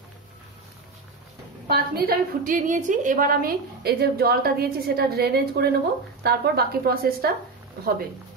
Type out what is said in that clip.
5 minute আমি ফুটিয়ে নিয়েছি। এবার আমি এই যে জলটা দিয়েছি সেটা ড্রেনেজ করে নেব, তারপর বাকি প্রসেসটা হবে।